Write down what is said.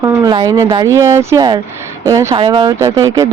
লাইনে দাঁড়িয়ে আছি। আর এখানে 12:30 থেকে।